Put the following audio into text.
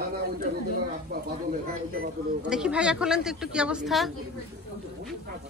দেখি ভাইয়া খোলেন তো একটু কি অবস্থা।